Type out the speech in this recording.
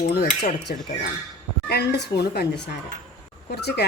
Spoon വെച്ച് ഉടച്ചെടുത്തതാണ്. 2 spoon പഞ്ചസാര, കുറച്ച്.